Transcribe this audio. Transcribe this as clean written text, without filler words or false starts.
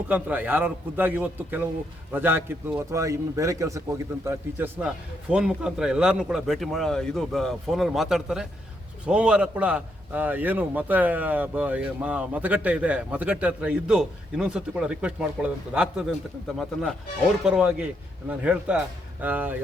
ಮುಖಾಂತರ ಯಾರು ಖುದ್ದಾಗಿ ಇವತ್ತು ಕೆಲವು ರಜಾ ಹಾಕಿದ್ದು ಅಥವಾ ಇನ್ನು ಬೇರೆ ಕೆಲಸಕ್ಕೆ ಹೋಗಿದ್ದಂಥ ಟೀಚರ್ಸ್ನ ಫೋನ್ ಮುಖಾಂತರ ಎಲ್ಲರನ್ನೂ ಕೂಡ ಭೇಟಿ ಇದು ಫೋನಲ್ಲಿ ಮಾತಾಡ್ತಾರೆ. ಸೋಮವಾರ ಕೂಡ ಏನು ಮತಗಟ್ಟೆ ಇದೆ, ಮತಗಟ್ಟೆ ಹತ್ರ ಇದ್ದು ಇನ್ನೊಂದು ಸತಿ ಕೂಡ ರಿಕ್ವೆಸ್ಟ್ ಮಾಡ್ಕೊಳ್ಳೋದಂಥದ್ದು ಆಗ್ತದೆ ಅಂತಕ್ಕಂಥ ಮಾತನ್ನು ಅವ್ರ ಪರವಾಗಿ ನಾನು ಹೇಳ್ತಾ.